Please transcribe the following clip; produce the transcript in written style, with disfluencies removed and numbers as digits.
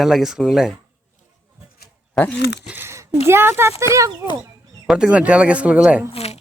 লাগে স্কুল গেলে? হ্যাঁ, যাও তাড়াতাড়ি আব্বু। প্রত্যেকদিন টেয়া লাগে স্কুল গেলে?